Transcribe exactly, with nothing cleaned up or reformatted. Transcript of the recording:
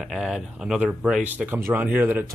Add another brace that comes around here that it